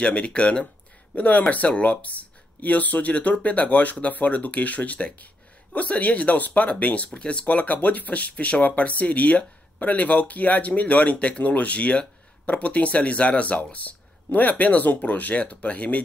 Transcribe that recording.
Americana. Meu nome é Marcelo Lopes e eu sou diretor pedagógico da For Education EdTech. Gostaria de dar os parabéns porque a escola acabou de fechar uma parceria para levar o que há de melhor em tecnologia para potencializar as aulas. Não é apenas um projeto para remediar